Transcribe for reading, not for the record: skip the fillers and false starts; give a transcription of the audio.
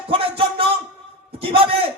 জন্য কিভাবে।